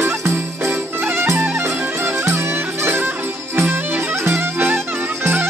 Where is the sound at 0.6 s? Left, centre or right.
Right.